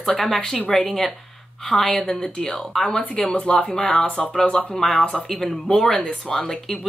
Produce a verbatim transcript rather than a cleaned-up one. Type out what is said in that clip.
It's like I'm actually rating it higher than The Deal. I once again was laughing my ass off, but I was laughing my ass off even more in this one. Like, it was